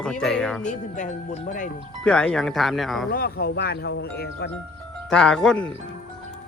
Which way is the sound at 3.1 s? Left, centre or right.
Left.